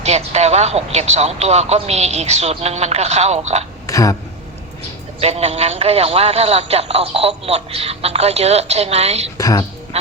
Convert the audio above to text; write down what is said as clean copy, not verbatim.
7แต่ว่า6 7 2ตัวก็มีอีกสูตรหนึ่งมันก็เข้าค่ะ ครับ เป็นอย่างนั้นก็อย่างว่าถ้าเราจับเอาครบหมด มันก็เยอะใช่ไหม ครับ